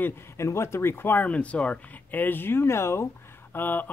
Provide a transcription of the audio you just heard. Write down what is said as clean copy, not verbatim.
And what the requirements are. As you know,